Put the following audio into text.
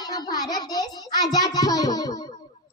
ભારત દેશ આઝાદ થયો.